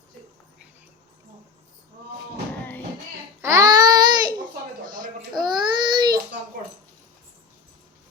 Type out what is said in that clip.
Hi. ಓಯ್.